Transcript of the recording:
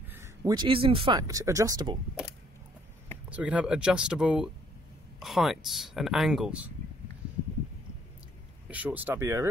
which is in fact adjustable. So we can have adjustable heights and angles. A short stubby area.